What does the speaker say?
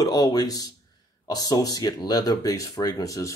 Would always associate leather-based fragrances.